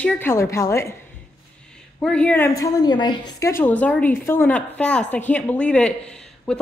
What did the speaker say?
Your color palette. We're here and I'm telling you, my schedule is already filling up fast. I can't believe it. With